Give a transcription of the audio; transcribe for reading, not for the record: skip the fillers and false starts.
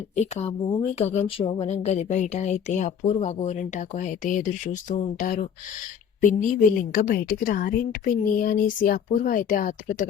ఇక భూమి, గగన్, శోభనం గది బయట అయితే అపూర్వ గోరింటాకు అయితే ఎదురు చూస్తూ ఉంటారు. పిన్ని, వీళ్ళు ఇంకా బయటికి రారేంటి పిన్ని అనేసి అపూర్వ అయితే ఆతృతగా.